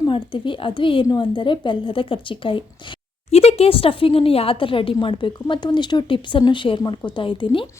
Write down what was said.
ಮಾಡ್ತೀವಿ. ಅದು ಏನು ಅಂದರೆ ಬೆಲ್ಲದ ಕರ್ಜಿಕಾಯಿ. ಇದಕ್ಕೆ ಸ್ಟಫಿಂಗನ್ನು ಯಾವ ಥರ ರೆಡಿ ಮಾಡಬೇಕು ಮತ್ತು ಒಂದಿಷ್ಟು ಟಿಪ್ಸನ್ನು ಶೇರ್ ಮಾಡ್ಕೋತಾ ಇದ್ದೀನಿ.